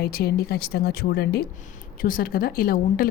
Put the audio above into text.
చేయండి, ఖచ్చితంగా చూడండి. చూసారు కదా, ఇలా ఉంటలు.